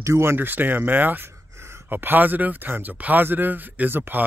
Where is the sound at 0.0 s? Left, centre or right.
Right.